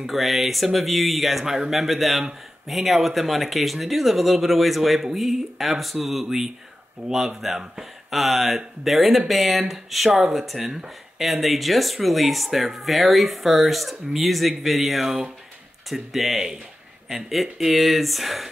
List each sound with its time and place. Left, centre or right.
0.0 s speech: centre
7.0 s speech: right
7.4 s speech: centre
10.6 s speech: centre
11.4 s speech: centre
17.6 s speech: centre